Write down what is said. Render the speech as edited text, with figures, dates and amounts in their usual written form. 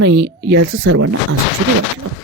नाही याचं सर्वांना आश्चर्य वाटलं.